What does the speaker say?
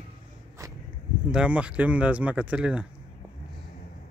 دا مخکې هم دا ځمکه تللې ده.